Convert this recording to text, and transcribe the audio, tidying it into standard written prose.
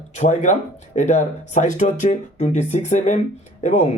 6 গ্রাম। এটার সাইজটা হচ্ছে 26 mm এবং।